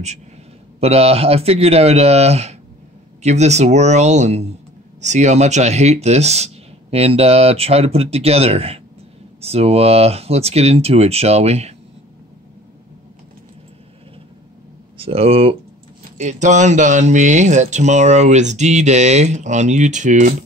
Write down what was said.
But I figured I would give this a whirl and see how much I hate this and try to put it together. So let's get into it, shall we? So it dawned on me that tomorrow is D-Day on YouTube.